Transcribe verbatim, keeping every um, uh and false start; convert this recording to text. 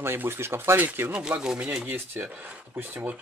Они будут слишком слабенькие, но благо у меня есть, допустим, вот.